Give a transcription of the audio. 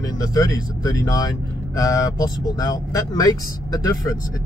In the 30s at 39 possible. Now that makes a difference. It